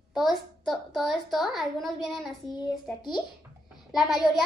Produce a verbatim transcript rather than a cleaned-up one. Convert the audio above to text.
Todo esto, todo esto, algunos vienen así, este, aquí. La mayoría.